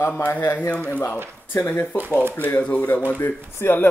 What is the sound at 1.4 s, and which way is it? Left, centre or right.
Speech, left.